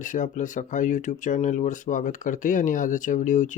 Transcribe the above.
आपलं सखा यूट्यूब चॅनलवर स्वागत करते आणि आजच्या व्हिडिओची.